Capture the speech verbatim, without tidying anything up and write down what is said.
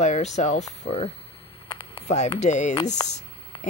By herself for five days.